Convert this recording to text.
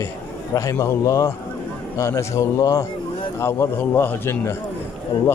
رحمه الله، آنسه الله، عوضه الله الجنة. الله.